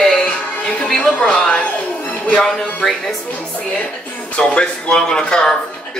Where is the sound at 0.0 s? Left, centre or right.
Centre.